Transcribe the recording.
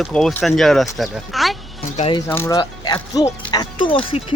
কবরস্থান যাওয়ার রাস্তাটা। গাইস, আমরা এত এত অশিক্ষিত।